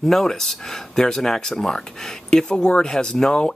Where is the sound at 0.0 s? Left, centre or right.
Centre.